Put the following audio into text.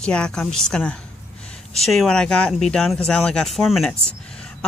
Yak, I'm just gonna show you what I got and be done because I only got 4 minutes.